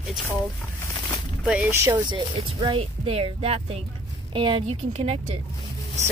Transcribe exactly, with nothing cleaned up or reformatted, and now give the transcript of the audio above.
It's called, but it shows it. It's right there, that thing, and you can connect it.